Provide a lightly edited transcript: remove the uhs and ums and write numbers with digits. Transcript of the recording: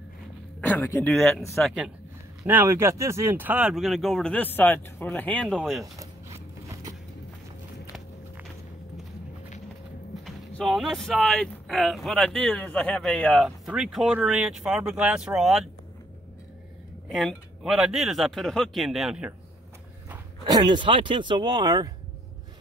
We can do that in a second. Now we've got this end tied. We're going to go over to this side where the handle is. So on this side, what I did is I have a 3/4 inch fiberglass rod. And what I did is I put a hook in down here. And this high tensile wire